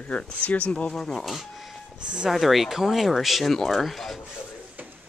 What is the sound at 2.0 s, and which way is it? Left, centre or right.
Speech, centre.